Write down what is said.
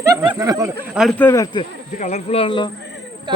അങ്ങനെ അടുത്ത വരട്ടെ. ഇത് കളർഫുൾ ആണല്ലോ.